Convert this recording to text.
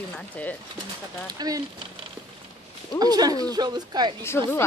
You meant it when you said that. I mean, I'm trying to control this cart. Cholula.